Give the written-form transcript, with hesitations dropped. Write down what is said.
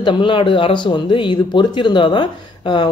தமிழ்நாடு அரசு வந்து இது பொருத்தியிருந்தாதான்.